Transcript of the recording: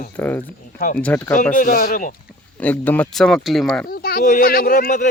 तर झटका बसला, एकदमच चमकली मान.